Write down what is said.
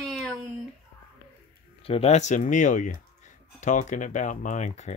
So that's Amelia talking about Minecraft.